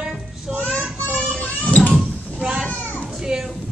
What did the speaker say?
Shoulder, shoulder, jump. Brush, 2.